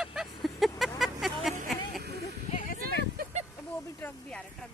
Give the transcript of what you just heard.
वो भी ट्रक भी आ रहा है, ट्रक।